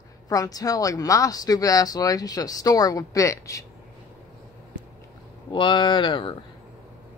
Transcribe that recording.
from telling my stupid ass relationship story with bitch. Whatever.